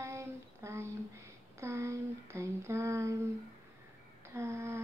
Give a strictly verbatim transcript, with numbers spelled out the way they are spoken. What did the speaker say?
Time, time, time, time, time.